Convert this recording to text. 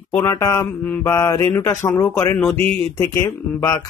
পোনাটা বা রেণুটা সংগ্রহ করেন নদী থেকে বা।